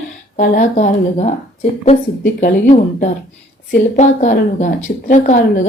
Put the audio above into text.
కళాకారులుగా చిత్తశుద్ధి కలిగి ఉంటారు. శిల్పకారులుగా, చిత్రకారులుగా.